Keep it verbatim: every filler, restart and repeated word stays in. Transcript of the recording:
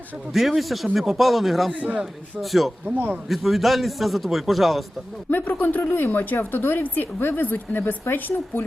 Дивишся, щоб не попало ні грам пульки. Все. Відповідальність це за тобою, пожалуйста. Ми проконтролюємо, чи автодорівці вивезуть небезпечну пульку.